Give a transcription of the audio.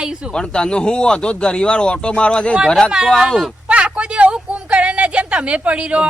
આવીશું. પણ તને હું વાંધો? ઘણી વાર ઓટો મારવા જઈ ઘરાક તો આવું. પણ આખો દી એવું કુંભકર્ણના જેમ તમે પડી રહો.